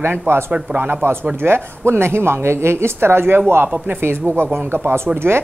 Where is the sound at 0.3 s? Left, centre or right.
Right.